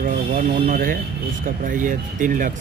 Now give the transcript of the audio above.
One owner है, उसका price है 3 लाख।